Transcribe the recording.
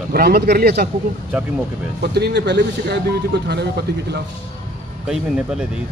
बरामद कर लिया चाकू को? चाकू मौके पे। पत्नी ने पहले भी शिकायत दी हुई थी कोई थाने में पति के खिलाफ? कई महीने पहले दी।